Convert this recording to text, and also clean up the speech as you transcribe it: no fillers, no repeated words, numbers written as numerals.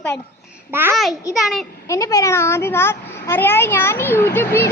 Hi, ഇതാണ് എന്റെ പേരാണ് ആദിനാഥ്. അറിയാതെ ഞാൻ യൂട്യൂബ്.